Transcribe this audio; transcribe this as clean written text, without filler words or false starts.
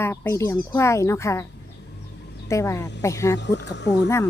ไปเลี้ยงควายเนาะค่ะ แต่ว่าไปหาขุดกะปูนำ